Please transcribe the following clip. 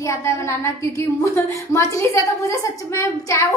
आता है बनाना, क्योंकि मछली से तो मुझे सच में चाहे।